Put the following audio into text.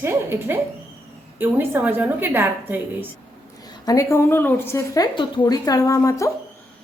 છે, એટલે એવું નહીં સમજવાનું કે ડાર્ક થઈ ગઈ છે. અને ઘઉંનો લોટ છે ફ્રેન્ડ, તો થોડી તળવામાં તો.